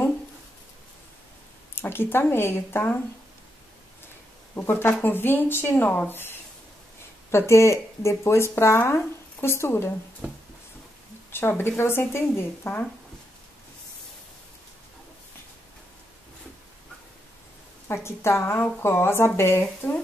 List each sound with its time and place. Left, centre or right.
1.8 s speech: left
4.6 s speech: left
11.3 s speech: left
17.8 s speech: left